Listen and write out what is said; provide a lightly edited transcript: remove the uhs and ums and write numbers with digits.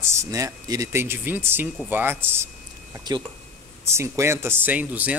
Né? Ele tem de 25 watts, aqui eu 50, 100, 200.